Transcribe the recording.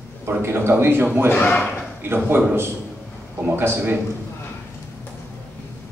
Porque los caudillos mueren y los pueblos, como acá se ve,